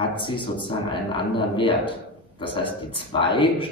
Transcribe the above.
Hat sie sozusagen einen anderen Wert. Das heißt, die 2